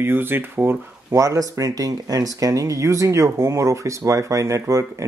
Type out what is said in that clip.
Use it for wireless printing and scanning using your home or office Wi-Fi network.